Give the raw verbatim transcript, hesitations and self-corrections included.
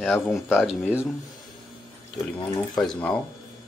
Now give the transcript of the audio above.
É à vontade mesmo, que o limão não faz mal.